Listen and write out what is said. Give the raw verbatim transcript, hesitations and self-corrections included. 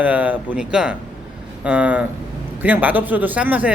보니까 어 그냥 맛없어도 싼 맛에.